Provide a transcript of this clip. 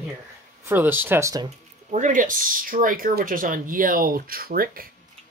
Here for this testing. We're going to get Striker, which is on Yell Trick.